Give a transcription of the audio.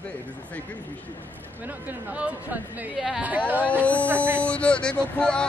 Does it say Grimsby Street? We're not good enough to translate. Yeah. Oh, look, they got caught out.